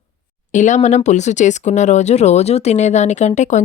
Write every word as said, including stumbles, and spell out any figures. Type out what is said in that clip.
ఇలా మనం పులుసు చేసుకున్న రోజు రోజు తినేదానికంటే కొంచెం.